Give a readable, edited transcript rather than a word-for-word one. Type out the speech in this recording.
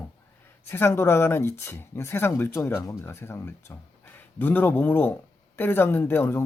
세상 돌아가는 이치, 세상 물정이라는 겁니다. 세상 물정. 눈으로 몸으로 때려잡는데 어느 정도.